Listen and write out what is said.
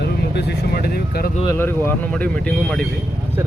ಎಲ್ಲರಿಗೂ notice issue ಮಾಡಿದ್ದೀವಿ, ಕರೆದು ಎಲ್ಲರಿಗೂ ವಾರ್ನ್ ಮಾಡಿ, ಮೀಟಿಂಗು ಮಾಡೀವಿ. ಸರ್.